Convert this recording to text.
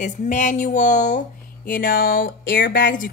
There's manual, you know, airbags. You